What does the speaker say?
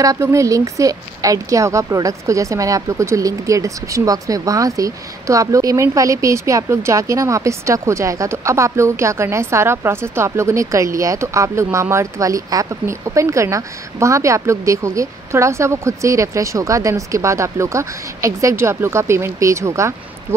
अगर आप लोग ने लिंक से ऐड किया होगा प्रोडक्ट्स को, जैसे मैंने आप लोग को जो लिंक दिया डिस्क्रिप्शन बॉक्स में, वहाँ से, तो आप लोग पेमेंट वाले पेज पे आप लोग जाके ना वहाँ पे स्टक हो जाएगा। तो अब आप लोगों को क्या करना है, सारा प्रोसेस तो आप लोगों ने कर लिया है, तो आप लोग मामाअर्थ वाली ऐप अपनी ओपन करना, वहाँ पे आप लोग देखोगे थोड़ा सा वो खुद से ही रिफ्रेश होगा। Then उसके बाद आप लोग का एग्जैक्ट जो आप लोग का पेमेंट पेज होगा वो।